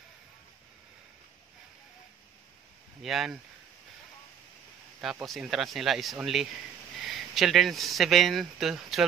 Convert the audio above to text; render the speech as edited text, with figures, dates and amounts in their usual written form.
Yan. Tapos entrance nila is only children 7 to 12.